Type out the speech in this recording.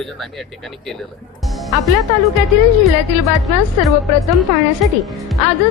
आम्ही या ठिकाणी केलेलं आहे. आपल्या तालुक्यातील, जिल्ह्यातील बातम्या सर्वप्रथम पाहण्यासाठी आजच.